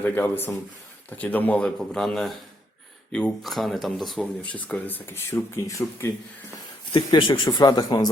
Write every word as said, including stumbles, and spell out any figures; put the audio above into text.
Regały są takie domowe, pobrane i upchane tam dosłownie wszystko jest, jakieś śrubki, śrubki. W tych pierwszych szufladach mam.